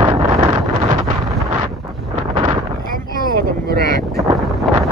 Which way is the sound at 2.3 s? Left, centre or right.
Centre.